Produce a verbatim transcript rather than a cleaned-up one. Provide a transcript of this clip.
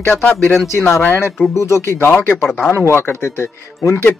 क्या था? बिरंची नारायण टुडू, जो कि गांव के प्रधान हुआ करते थे। उनके।